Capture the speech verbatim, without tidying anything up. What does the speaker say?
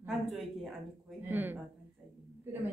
단조이게 아니코이. 음. 아, 단조이게. 그러면.